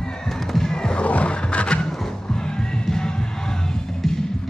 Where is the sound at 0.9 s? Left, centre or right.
Left.